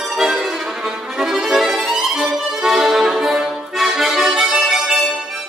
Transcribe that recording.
(no speech)